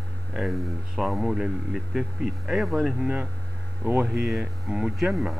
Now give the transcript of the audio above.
الصامولة للتثبيت. أيضا هنا وهي مجمعة.